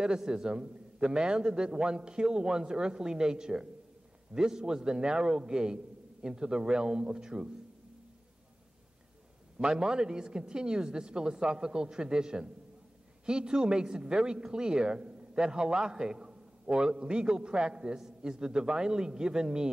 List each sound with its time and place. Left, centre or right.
0.0 s speech: centre
9.6 s speech: centre